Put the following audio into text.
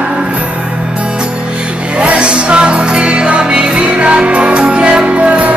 Es contigo mi vida con quien.